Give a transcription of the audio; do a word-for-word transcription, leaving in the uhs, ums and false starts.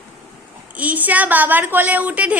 ঈশা বাবার কোলে উঠে।